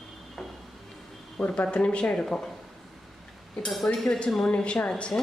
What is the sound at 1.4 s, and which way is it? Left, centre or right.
Speech, left.